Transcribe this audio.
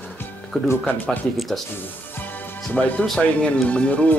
kedudukan parti kita sendiri. Sebab itu saya ingin menyeru.